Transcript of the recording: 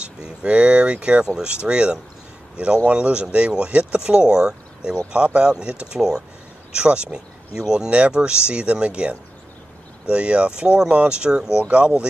Be very careful. There's three of them. You don't want to lose them. They will hit the floor. They will pop out and hit the floor. Trust me, you will never see them again. The floor monster will gobble